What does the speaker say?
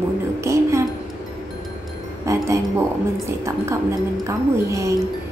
Mũi nửa kép ha. Và toàn bộ mình sẽ tổng cộng là mình có 10 hàng.